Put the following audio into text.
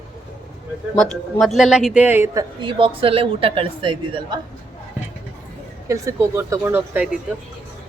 ಮೊದಲೆಲ್ಲ ಇದೇ ಈ ಬಾಕ್ಸಲ್ಲೇ ಊಟ ಕಳಿಸ್ತಾ ಇದ್ದಿದ್ದಲ್ವಾ? ಕೆಲ್ಸಕ್ಕೆ ಹೋಗೋರು ತೊಗೊಂಡು ಹೋಗ್ತಾ ಇದ್ದಿದ್ದು.